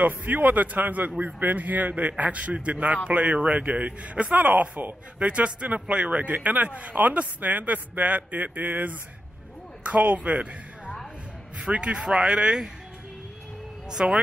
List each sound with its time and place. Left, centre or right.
0.0 s a man's voice: right
11.6 s a man's voice: right
14.0 s a man's voice: right